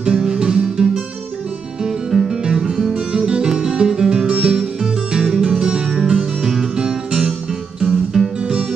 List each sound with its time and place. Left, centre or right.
0.0 s music: centre